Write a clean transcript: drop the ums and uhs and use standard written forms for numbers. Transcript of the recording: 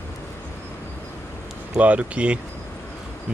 Claro que